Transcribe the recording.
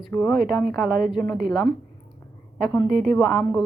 গুঁড়ো, এটা আমি কালারের জন্য দিলাম। এখন দিয়ে দিব আমগুলো।